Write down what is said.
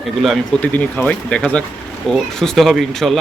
এগুলো আমি প্রতিদিনই খাওয়াই। দেখা যাক ও সুস্থ হবে ইনশাল্লাহ।